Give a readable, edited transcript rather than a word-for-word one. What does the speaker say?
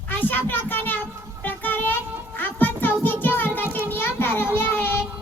अशा प्रकारे आपण चौथीच्या वर्गाचे नियम ठरवले आहे.